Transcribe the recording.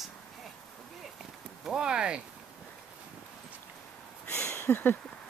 Okay, go get it. Good boy.